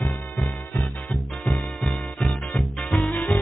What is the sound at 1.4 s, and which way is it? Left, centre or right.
Music, centre.